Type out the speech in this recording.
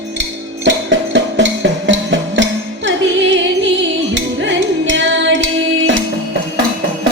പതിയെ നീയുറഞ്ഞാടി.